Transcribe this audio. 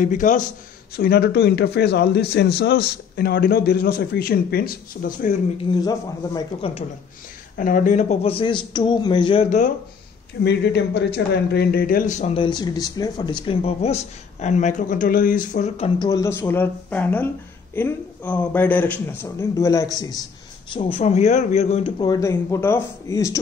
Because so in order to interface all these sensors in Arduino there is no sufficient pins, so that's why we are making use of another microcontroller. And Arduino purpose is to measure the humidity, temperature and rain details on the LCD display for displaying purpose, and microcontroller is for control the solar panel in bidirectional, so in dual axis. So from here we are going to provide the input of east.